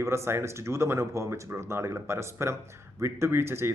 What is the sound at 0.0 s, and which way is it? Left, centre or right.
Speech, right.